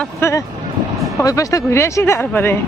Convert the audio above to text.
আছে, ওই পাশটা ঘুরে আসি তারপরে।